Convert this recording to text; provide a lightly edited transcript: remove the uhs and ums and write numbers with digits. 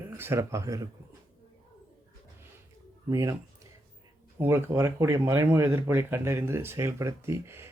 சிறப்பாக இருக்கும். மீனம், உங்களுக்கு வரக்கூடிய மறைமுக எதிர்ப்புகளை கண்டறிந்து செயல்படுத்தி.